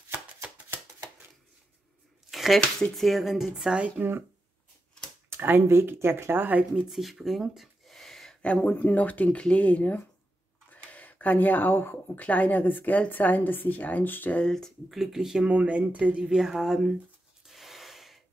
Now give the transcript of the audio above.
Kräftezehrende Zeiten, ein Weg, der Klarheit mit sich bringt. Wir haben unten noch den Klee, ne? Kann ja auch ein kleineres Geld sein, das sich einstellt, glückliche Momente, die wir haben.